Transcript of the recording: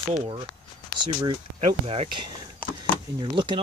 4 Subaru Outback and you're looking